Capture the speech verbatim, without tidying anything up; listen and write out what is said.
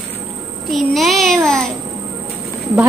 तिने।